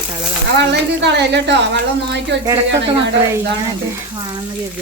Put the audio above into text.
ആ വെള്ളം ഇത് കളയല്ലോ, വെള്ളം ഒന്നായിട്ട്. ഇടക്കൊക്കെ മക്കളെ ഇങ്ങനെയൊക്കെ വേണമെന്ന് കരുതി.